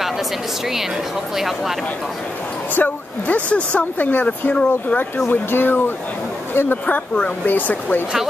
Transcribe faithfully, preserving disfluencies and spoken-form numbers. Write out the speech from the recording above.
About this industry and hopefully help a lot of people. So this is something that a funeral director would do in the prep room, basically.